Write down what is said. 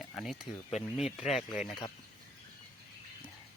อันนี้ถือเป็นมีดแรกเลยนะครับ